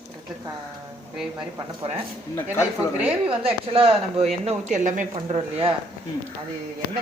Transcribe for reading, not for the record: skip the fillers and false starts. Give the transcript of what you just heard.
Gravy மாதிரி பண்ண போகிறேன். என்ன? ஏன்னா இப்போ கிரேவி வந்து ஆக்சுவலாக நம்ம எண்ணெய் ஊற்றி எல்லாமே பண்ணுறோம் இல்லையா? அது எண்ணெய்.